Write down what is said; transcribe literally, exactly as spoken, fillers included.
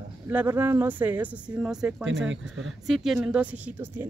La verdad no sé, eso sí, no sé cuántos. ¿Tienen hijos, pero? Sí, tienen dos hijitos, tienen.